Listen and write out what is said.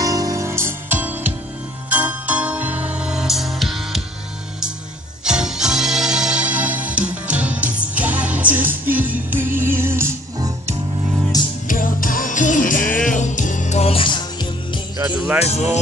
Got to be real. Girl, I could Yeah. Got the lights on.